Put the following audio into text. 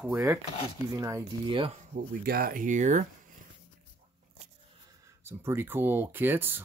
Quick, just give you an idea what we got here. Some pretty cool kits.